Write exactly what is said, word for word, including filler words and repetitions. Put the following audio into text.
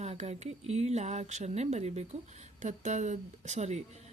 ಹಾಗಾಗಿ ಈ ಳ ಅಕ್ಷರನೇ ಬರಿಬೇಕು. ತತ್ತ ಸಾರಿ.